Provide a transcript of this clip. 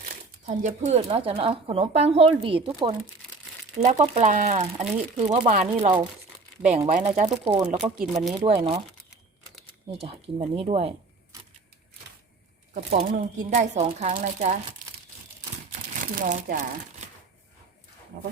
ธัญพืชเนาะจ้ะเนาะขนมปังโฮลวีตทุกคน แล้วก็ปลา อันนี้คือเมื่อวานนี้เราแบ่งไว้นะจ๊ะทุกคน แล้วก็กินวันนี้ด้วยเนาะ นี่จ้ะกินวันนี้ด้วย กระป๋องหนึ่งกินได้สองครั้งนะจ๊ะ พี่น้องจ๋า เราก็